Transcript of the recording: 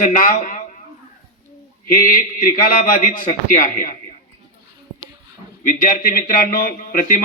नाव हे एक त्रिकालाबाधित सत्य आहे. विद्यार्थी मित्रांनो, प्रतिमा.